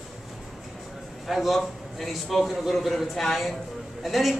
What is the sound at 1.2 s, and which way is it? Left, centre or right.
A man's voice, centre.